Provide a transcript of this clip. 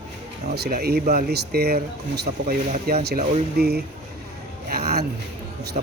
No, sila Iba, Lister, kumusta po kayo lahat yan? Sila Oldie. Yan. Kumusta?